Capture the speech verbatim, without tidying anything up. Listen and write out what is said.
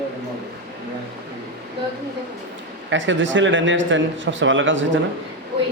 আজকে দুই ছেলেটা নিয়ে আসতেন, সবচেয়ে ভালো কাজ হইতো না? ওই।